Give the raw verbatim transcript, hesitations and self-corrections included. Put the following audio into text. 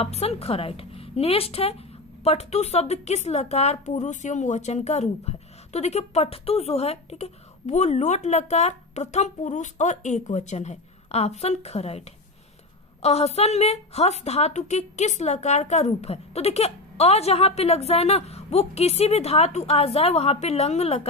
Option ख right. Next है, पठतु शब्द किस लकार पुरुष एवं वचन का रूप है? तो देखिए पठतु जो है, ठीक है, वो लोट लकार प्रथम पुरुष और एक वचन है। ऑप्शन ख राइट है। अहसन में हस धातु के किस लकार का रूप है? तो देखिए अ जहां पे लग जाए ना, वो किसी भी धातु आ जाए वहां पे लंग लकार।